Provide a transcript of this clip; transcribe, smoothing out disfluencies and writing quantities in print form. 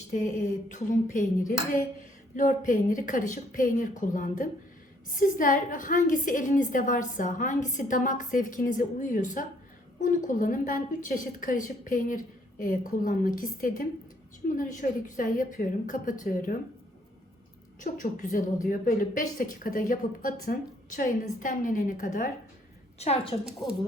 İşte tulum peyniri ve lor peyniri, karışık peynir kullandım. Sizler hangisi elinizde varsa, hangisi damak zevkinize uyuyorsa onu kullanın. Ben 3 çeşit karışık peynir kullanmak istedim. Şimdi bunları şöyle güzel yapıyorum, kapatıyorum. Çok çok güzel oluyor. Böyle 5 dakikada yapıp atın. Çayınız demlenene kadar çarçabuk olur.